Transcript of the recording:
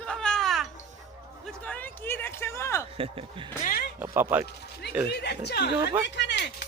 বাবা, কি দেখছো গো? হ্যাঁ? পাপা। তুমি কি দেখছো? কি গো পাপা? আমি এখানে।